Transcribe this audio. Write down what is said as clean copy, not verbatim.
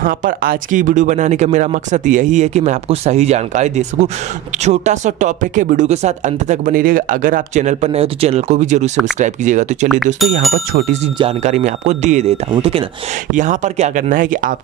यहाँ पर आज की वीडियो बनाने का मेरा मकसद यही है कि मैं आपको सही जानकारी दे सकूँ। छोटा सा टॉपिक है, वीडियो के साथ अंत तक बने रहिएगा। अगर आप चैनल पर नए हो तो चैनल को भी जरूर सब्सक्राइब कीजिएगा। तो चलिए दोस्तों, यहाँ पर छोटी सी जानकारी मैं आपको दे देता हूँ, ठीक है ना। यहाँ पर क्या करना है कि आप